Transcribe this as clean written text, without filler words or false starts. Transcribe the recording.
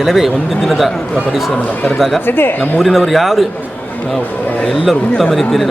ಕೆಲವೇ ಒಂದು ದಿನದ ಪರಿಶ್ರಮ ನಾವು ಕರೆದಾಗ ನಮ್ಮೂರಿನವರು ಯಾರು ಎಲ್ಲರೂ ಉತ್ತಮ ರೀತಿಯಲ್ಲಿ.